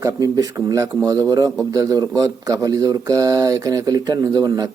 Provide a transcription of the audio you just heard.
Cup মিম পেশ কুম, লাকুম ওয়া জবর কব দাল জবর কদ, কাফ আলিফ জবর কা, এখানে এক আলিফ টান, নুন জবর না।